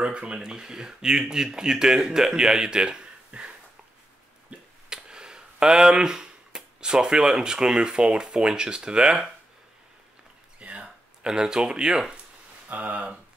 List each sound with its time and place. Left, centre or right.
0.0 s speech: right
10.6 s a sound: right
11.2 s speech: centre
12.6 s speech: right